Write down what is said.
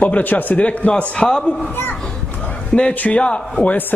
Obraća se direktno ashabu, neću ja o.